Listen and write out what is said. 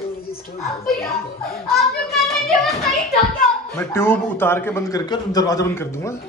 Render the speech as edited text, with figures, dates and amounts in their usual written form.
मैं ट्यूब उतार के बंद करके और दरवाजा बंद कर दूंगा।